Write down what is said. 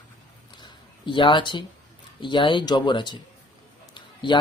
ইয়া আছে, ইয়ায়ে জবর আছে, ইয়া।